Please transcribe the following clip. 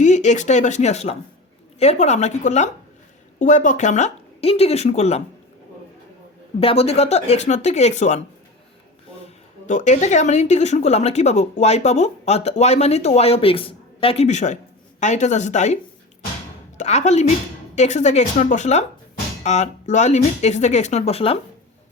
D extra এবার নিয়ে আসলাম। এরপর আমরা কি করলাম? উভয় পক্ষে আমরা ইন্টিগ্রেশন করলাম, ব্যবধি কত? এক্স not থেকে এক্স ওয়ান। তো এটাকে আমরা ইন্টিগ্রেশন করলাম, আমরা কী পাবো? ওয়াই পাবো। অর্থাৎ ওয়াই মানে তো Y of x, একই বিষয়, আর এটা আছে তাই। তো আপার লিমিট এক্সের জায়গায় এক্স not বসালাম আর lower limit x জায়গায় এক্স not বসালাম।